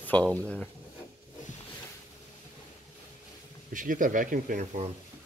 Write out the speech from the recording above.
Foam there. We should get that vacuum cleaner for him.